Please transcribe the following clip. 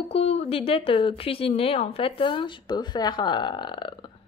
Beaucoup d'idées de cuisiner en fait. Je peux faire.